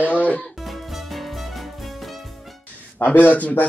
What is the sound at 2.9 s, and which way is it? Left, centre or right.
Speech, left.